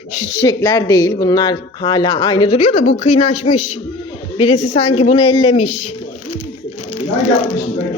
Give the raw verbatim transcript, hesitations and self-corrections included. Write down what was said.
Şu çiçekler değil. Bunlar hala aynı duruyor da bu kıynaşmış. Birisi sanki bunu ellemiş. Ben yapmıştım.